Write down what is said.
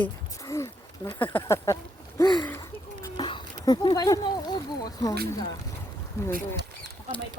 Ako ba yung mauubos? Baka may